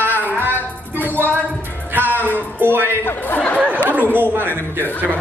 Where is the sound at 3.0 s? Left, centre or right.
Left.